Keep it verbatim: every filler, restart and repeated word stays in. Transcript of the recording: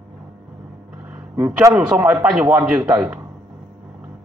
អញ្ចឹងសូមឲ្យបញ្ញវន្តយើងទៅ។